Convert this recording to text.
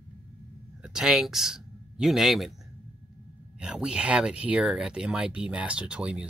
The tanks, you name it. Now, we have it here at the MIB Master Toy Museum.